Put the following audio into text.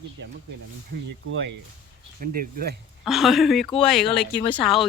กินแต่เมื่อคืนอ่ะมันมีกล้วย มันดึกด้วย อ๋อมีกล้วยก็เลยกินเมื่อเช้าโอ